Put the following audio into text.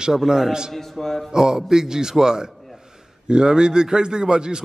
Sharpen Irons. G Squad. Oh, big G Squad. Yeah. You know what I mean? The crazy thing about G Squad.